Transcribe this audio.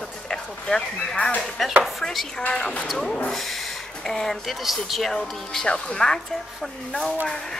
Dat dit echt wat werkt voor mijn haar, want ik heb best wel frizzy haar af en toe. En dit is de gel die ik zelf gemaakt heb voor Noah.